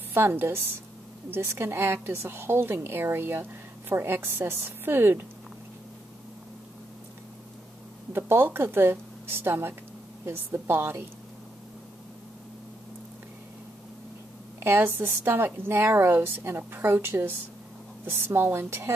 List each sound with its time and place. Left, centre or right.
0.1 s a woman's voice: right
8.1 s a woman's voice: right
14.6 s a woman's voice: right